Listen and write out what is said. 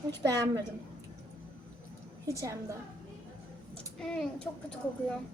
Hiç beğenmedim. Hiç hem de. Çok kötü kokuyor.